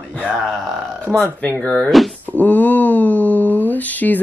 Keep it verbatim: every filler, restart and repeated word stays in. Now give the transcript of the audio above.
Yeah. Come on, fingers. Ooh, she's